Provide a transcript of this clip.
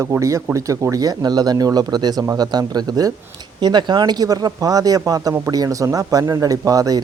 குடிக்கக்கூடிய நல்ல தண்ணி உள்ள பிரதேசமாகத்தான் இருக்குது. இந்த காணிக்கு வர்ற பாதையை பார்த்தோம் அப்படின்னு சொன்னால் 12 அடி பாதை.